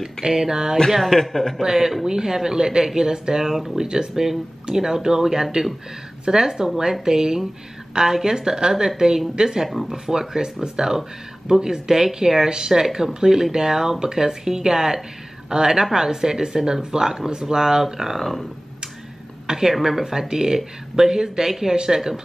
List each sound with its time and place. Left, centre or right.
0.0 s speech: centre
1.0 s a man's voice: centre
1.6 s speech: centre
4.1 s speech: centre
9.7 s speech: centre
18.2 s speech: centre
19.4 s speech: centre